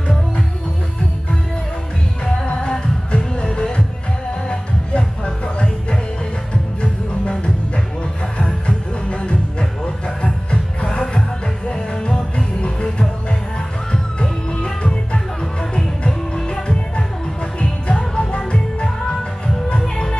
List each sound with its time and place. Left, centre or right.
3.5 s music: left
16.4 s music: left